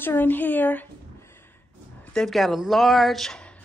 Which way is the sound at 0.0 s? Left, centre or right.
Centre.